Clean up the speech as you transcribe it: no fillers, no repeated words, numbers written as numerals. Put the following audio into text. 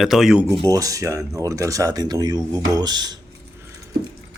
Ito, Hugo Boss yan. Order sa atin tong Hugo Boss.